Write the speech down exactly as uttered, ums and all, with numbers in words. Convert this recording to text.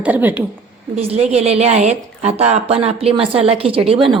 नंतर भेटू. भिजले गेलेले आहेत. आता आपण आपली मसाला खिचडी बनवू.